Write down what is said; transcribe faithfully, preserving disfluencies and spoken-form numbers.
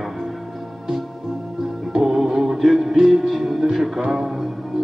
Будет бить ДШК.